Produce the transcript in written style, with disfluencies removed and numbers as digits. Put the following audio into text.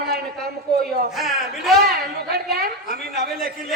काम को यो. हा, बिना. हा, मुखड काम. आम्ही नावे लेखिले.